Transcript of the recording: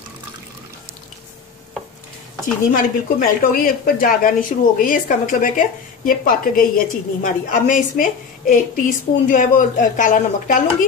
चीनी हमारी बिल्कुल मेल्ट हो गई, पर झाग आनी शुरू हो गई है, इसका मतलब है कि ये पक गई है चीनी हमारी। अब मैं इसमें 1 टीस्पून जो है वो काला नमक डालूंगी।